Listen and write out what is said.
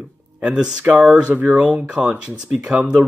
and the scars of your own conscience become the